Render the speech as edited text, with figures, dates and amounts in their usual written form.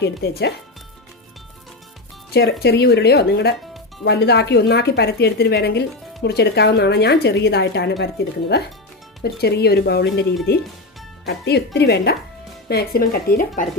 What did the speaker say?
എടുത്തേച്ച് ചെറിയ ഉരുളിയോ നിങ്ങളുടെ വലുതാക്കി ഒന്നാക്കി പരത്തിയെടുത്തിട്ട് വേണമെങ്കിൽ മുറിച്ചെടുക്കാവുന്നതാണ്. ഞാൻ ചെറിയതായിട്ടാണ് പരത്തിയെടുക്കുന്നത്. ഒരു ചെറിയൊരു ബൗളിന്റെ രീതിയിൽ, കട്ടി ഒത്തിരി വേണ്ട, മാക്സിമം കട്ടിയിൽ പരത്തി.